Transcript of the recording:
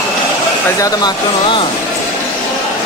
Rapaziada marcando lá, ó.